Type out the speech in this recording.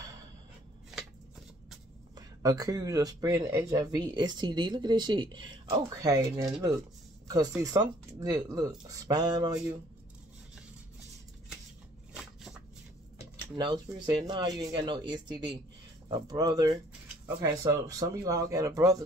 Accused of spreading HIV, STD. Look at this shit. Okay, now look. Because see, some, look, spying on you. No, spirit said, no, you ain't got no STD. A brother. Okay, so some of you all got a brother.